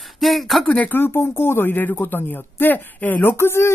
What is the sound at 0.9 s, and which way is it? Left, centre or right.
Speech, left.